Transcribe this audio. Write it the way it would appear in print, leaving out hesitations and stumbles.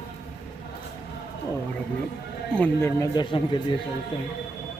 और अपने मंदिर में दर्शन के लिए चलते हैं।